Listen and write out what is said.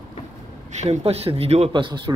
Je sais même pas si cette vidéo elle passera sur